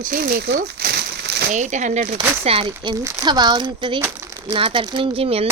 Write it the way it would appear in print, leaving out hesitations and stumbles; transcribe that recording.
మీకు 800 రూపీస్ శారీ. ఎంత బాగుంటుంది. నా తరపు నుంచి మీ.